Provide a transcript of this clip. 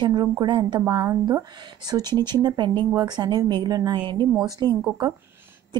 Room కూడా ఎంత బాగుందో. సో చిన్న చిన్న పెండింగ్ వర్క్స్ అనేవి మిగిలి ఉన్నాయండి. మోస్ట్లీ ఇంకొక